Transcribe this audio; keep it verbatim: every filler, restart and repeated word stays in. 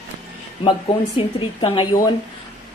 Mag-concentrate ka ngayon.